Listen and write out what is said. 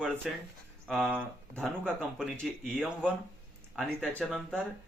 Percent Dhanuka कंपनीची EM1 आणि त्याच्यानंतर.